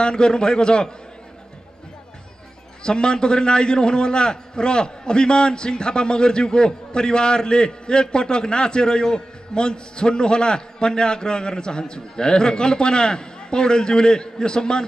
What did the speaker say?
गर्नुभएको छ। सम्मान पत्र आइदिनु हुनुहोला र अभिमान सिंह थापा मगरज्यूको परिवारले एकपटक नाचेर यो मञ्च छोड्नुहोला भन्ने आग्रह गर्न चाहन्छु। र कल्पना पौडेलज्यूले यो सम्मान।